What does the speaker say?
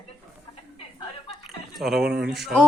Evet, arabanın önü şu an.